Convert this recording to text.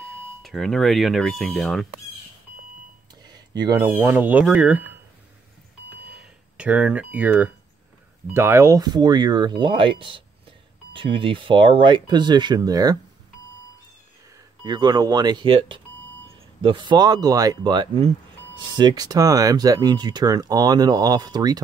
Turn the radio and everything down. You're going to want to look over here. Turn your dial for your lights to the far right position there. You're going to want to hit the fog light button 6 times. That means you turn on and off 3 times.